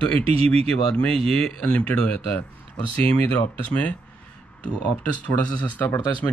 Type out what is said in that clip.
तो 80 GB के बाद में ये अनलिमिटेड हो जाता है। और सेम इधर ऑप्टस में है, तो ऑप्टस थोड़ा सा सस्ता पड़ता है, इसमें।